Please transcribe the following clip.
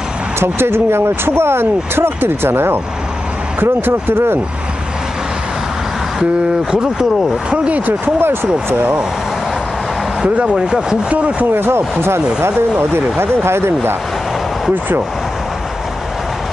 적재 중량을 초과한 트럭들 있잖아요. 그런 트럭들은 그 고속도로 톨게이트를 통과할 수가 없어요. 그러다 보니까 국도를 통해서 부산을 가든 어디를 가든 가야 됩니다. 보십시오.